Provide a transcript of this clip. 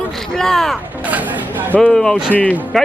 हो मावशी, काय?